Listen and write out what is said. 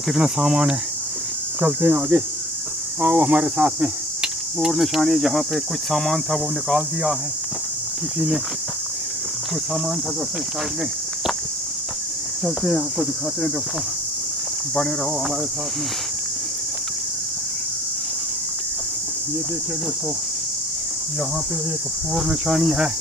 कितना सामान है। चलते हैं आगे, आओ हमारे साथ में। और निशानी जहाँ पे कुछ सामान था वो निकाल दिया है किसी ने, कुछ सामान था दोस्तों इस साइड में। चलते हैं, आपको दिखाते हैं दोस्तों, बने रहो हमारे साथ में। ये देखिए दोस्तों, यहाँ पे एक और निशानी है।